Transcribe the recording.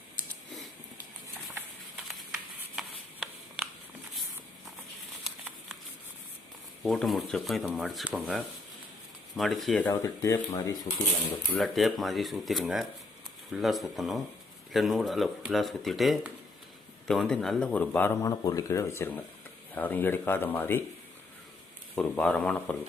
போட்டு முடிச்சப்போ இதை மடிச்சுக்கோங்க. மடித்து ஏதாவது டேப் மாதிரி சுற்றிடலாம். இங்கே ஃபுல்லாக டேப் மாதிரி சுற்றிடுங்க. ஃபுல்லாக சுற்றணும், இல்லை நூலால் ஃபுல்லாக சுற்றிட்டு இதை வந்து நல்ல ஒரு பாரமான பொருள் கீழே வச்சுருங்க. யாரும் எடுக்காத மாதிரி ஒரு பாரமான பொருள்.